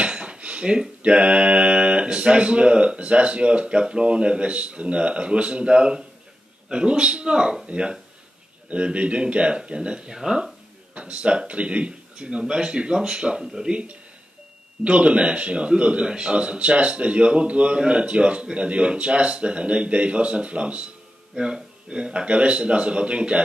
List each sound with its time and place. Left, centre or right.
0.0 s a sound: centre
6.7 s a man's voice: centre
11.0 s a man's voice: right